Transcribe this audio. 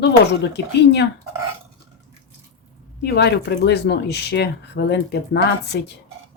Довожу до кипіння і варю приблизно іще хвилин 15.